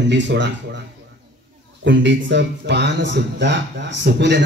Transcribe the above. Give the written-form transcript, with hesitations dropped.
कुंडी सोडा, कुंडीचं पान सुद्धा सुकू देणार.